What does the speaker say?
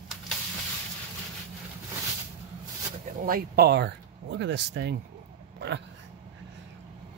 Freaking light bar. Look at this thing.